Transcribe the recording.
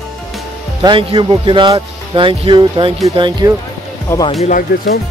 Thank you Muktinath, thank you, thank you, thank you. अब हामी लाग्दैछौँ।